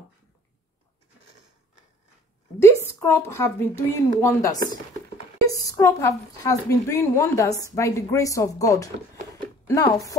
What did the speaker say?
This scrub have been doing wonders. This scrub has been doing wonders by the grace of God. Now,